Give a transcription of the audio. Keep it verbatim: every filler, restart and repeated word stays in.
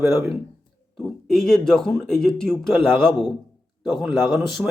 বেরোবে। তো এই যে যখন এই যে টিউবটা লাগাবো, তখন লাগানোর সময়।